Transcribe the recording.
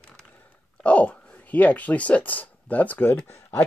Oh, he actually sits. That's good. I